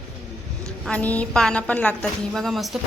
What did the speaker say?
आणि पानं पण लागतात ही बघा मस्त.